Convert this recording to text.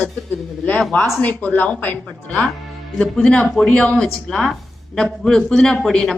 சத்து இருக்குதுங்க. இதில் வாசனை பொருளாகவும் பயன்படுத்தலாம். இதை புதினா பொடியாகவும் வச்சுக்கலாம். இந்த புதினா பொடியை நம்ம.